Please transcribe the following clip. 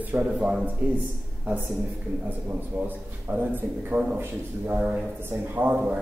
Threat of violence is as significant as it once was. I don't think the current offshoots of the IRA have the same hardware.